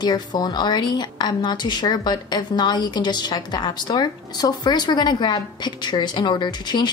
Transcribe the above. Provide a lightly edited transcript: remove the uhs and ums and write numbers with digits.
Your phone already. I'm not too sure, but if not, you can just check the App Store. So first, we're gonna grab pictures in order to change.